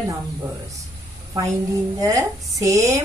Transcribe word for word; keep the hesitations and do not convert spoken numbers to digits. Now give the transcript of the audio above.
Numbers. Finding the same.